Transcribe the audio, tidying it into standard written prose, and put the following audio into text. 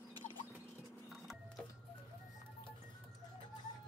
(no speech)